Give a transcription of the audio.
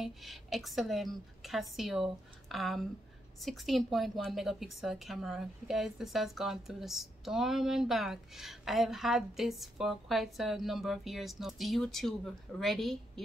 Exilim Casio 16.1 megapixel camera. You guys, this has gone through the storm and back. I have had this for quite a number of years now. YouTube ready.